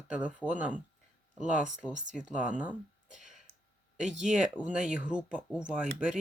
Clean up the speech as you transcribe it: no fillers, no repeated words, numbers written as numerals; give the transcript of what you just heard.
Телефона Ласло Світлана. Є в неї група у Вайбері.